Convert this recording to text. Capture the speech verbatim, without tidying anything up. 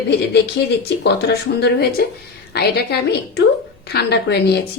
ভেজে দেখিয়ে দিচ্ছি কতটা সুন্দর হয়েছে। আর এটাকে আমি একটু ঠান্ডা করে নিয়েছি।